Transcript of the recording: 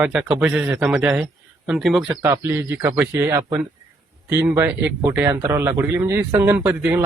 कपाशीच्या शेतामध्ये आहे आणि तुम्ही बघू शकता, आपली जी कपाशी आहे, आपण 3 बाय 1 फूट या अंतरावर लागवड केली, म्हणजे ही संघन पद्धतीने.